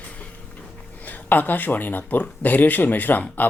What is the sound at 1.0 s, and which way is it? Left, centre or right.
Speech, left.